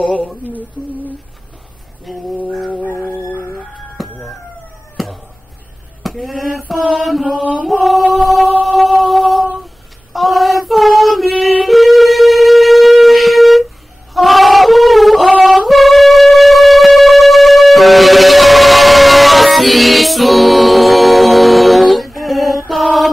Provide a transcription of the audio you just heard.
Ke fanongo ʻa e fāmili, haʻu ʻa Sīsū. ʻE